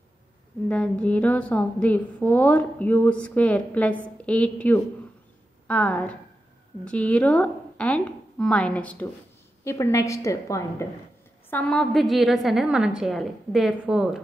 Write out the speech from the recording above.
The zeros of the 4u square plus 8u are 0 and -2. ఇప్పుడు next point, sum of the zeros అనేది మనం చేయాలి. Therefore.